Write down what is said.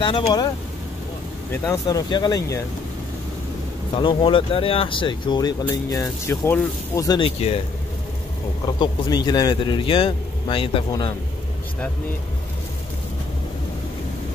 Metani bor, a? Metan установка qilingan. Salon holatlari yaxshi, коврик qilingan, чехол o'ziniki. 49 ming kilometr yurgan, magnitofon ham штатный.